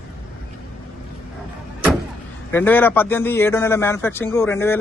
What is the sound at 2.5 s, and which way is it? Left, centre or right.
A man's voice, centre.